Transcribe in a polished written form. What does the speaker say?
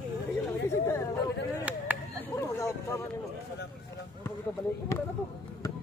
Balik ko wala na to.